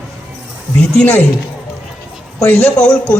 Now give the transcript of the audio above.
भीती नाही. पहिलं पाऊल.